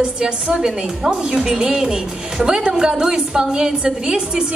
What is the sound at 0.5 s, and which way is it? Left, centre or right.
A woman's voice, centre.